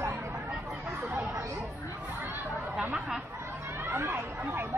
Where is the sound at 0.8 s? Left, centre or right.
Right.